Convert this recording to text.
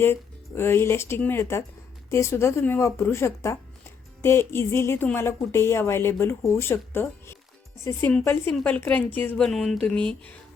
जे इलॅस्टिक मिळतात ते सुद्धा तुम्ही वापरू शकता. ते इझिली तुम्हाला कुठेही अवेलेबल होऊ शकतं. असे simple simple crunches बनवून तुम्ही.